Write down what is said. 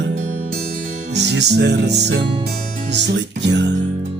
Зі серцем злиття.